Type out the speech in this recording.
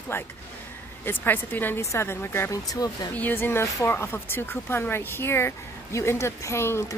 Like, it's priced at $3.97. We're grabbing two of them. Using the 4 off of 2 coupon right here, you end up paying